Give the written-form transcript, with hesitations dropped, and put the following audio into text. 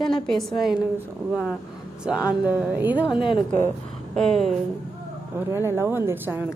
தானே பேசுவேன் எனக்கு. ஸோ அந்த இது வந்து எனக்கு ஒரு வேளை லவ் வந்துடுச்சா இவனுக்கு.